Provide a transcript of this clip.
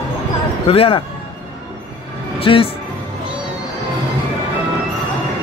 Viviana. Cheese.